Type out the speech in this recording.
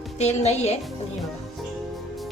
तेल नाही आहे, पण हे बघा.